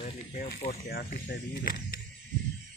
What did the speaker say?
Liqueo porque ha sucedido.